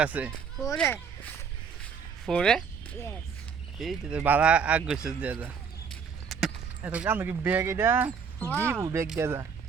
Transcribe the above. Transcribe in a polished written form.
আছে? ফোরে। ফোরে? Yes. এই তো বালা আগ গেছে দাদা। এত কেন কি ব্যাগ এটা? দিব ব্যাগ দাদা।